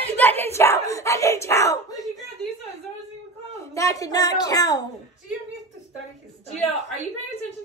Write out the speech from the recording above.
That didn't count. That didn't count. Look, you grabbed these ones. That wasn't even close. That did not count. Gio needs to study his stuff. Gio, are you paying attention?